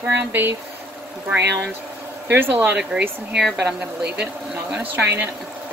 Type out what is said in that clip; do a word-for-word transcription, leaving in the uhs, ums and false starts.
Ground beef, ground. There's a lot of grease in here, but I'm gonna leave it. I'm not gonna strain it.